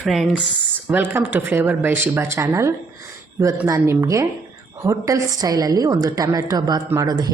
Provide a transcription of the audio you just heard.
Friends, welcome to Flavour by Shiba channel. ಇವತ್ತು ನಾನು ನಿಮಗೆ ಹೋಟೆಲ್ ಸ್ಟೈಲಲ್ಲಿ ಒಂದು ಟೊಮೆಟೊ ಬಾತ್ ಮಾಡೋದು.